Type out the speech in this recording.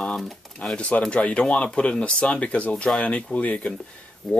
And I just let them dry. You don't want to put it in the sun because it'll dry unequally. It can warp.